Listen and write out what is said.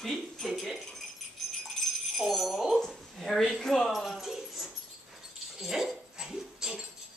Take it. Hold. Very good. Sit. Ready? Take it.